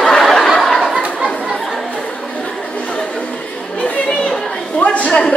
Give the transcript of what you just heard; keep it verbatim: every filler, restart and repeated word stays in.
Отже,